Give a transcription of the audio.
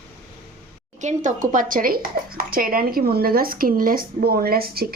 Chicken తొక్కు పచ్చడి చేయడానికి ముందుగా skinless boneless chicken.